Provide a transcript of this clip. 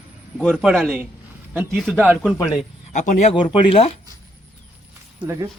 घोरपड आले आणि ती सुद्धा अडकून पडले. आपण या घोरपडीला लगेच.